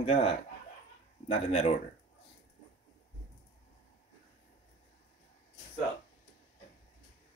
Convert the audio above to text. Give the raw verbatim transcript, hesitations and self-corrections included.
God. Not in that order. So.